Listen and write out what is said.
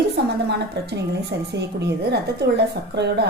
சம்பந்தமான பிரச்சனைகளை சரி செய்யக்கூடியது. ரத்தத்தில் உள்ள சர்க்கரையோட